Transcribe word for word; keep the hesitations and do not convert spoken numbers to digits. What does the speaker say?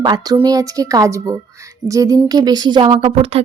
বাথরুমে আজকে কাচবো। যেদিনকে বেশি জামা কাপড় থাকে।